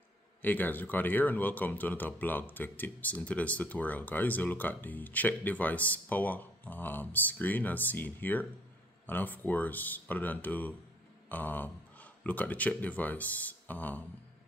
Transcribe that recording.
Hey guys, Ricardo here and welcome to another blog tech tips. In today's tutorial, guys, you'll look at the check device power screen as seen here, and of course, other than to look at the check device